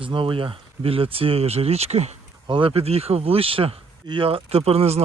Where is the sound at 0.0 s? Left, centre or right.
Centre.